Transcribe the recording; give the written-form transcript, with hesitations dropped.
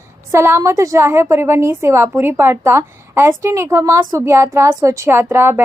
સલામત જાહેર પરિવહનની સેવા પૂરી પાડતા એસટી નિગમમાં શુભ યાત્રા, સ્વચ્છ યાત્રા.